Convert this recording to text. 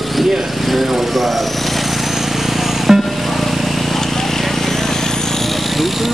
Kent now with 5.